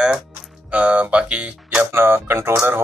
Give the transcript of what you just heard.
है। बाकी ये अपना कंट्रोलर।